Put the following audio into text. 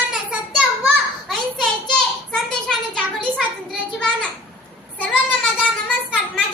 सत्य व अहिंसेचे संदेशाने जागवली स्वातंत्र्याची भावना. सर्वांना माझा नमस्कार. माझे.